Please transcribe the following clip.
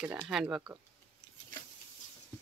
ಇದೆ, hand work.